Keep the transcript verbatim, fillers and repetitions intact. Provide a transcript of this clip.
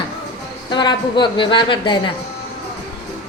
তোমার আপু বকবে, বারবার দেয় না।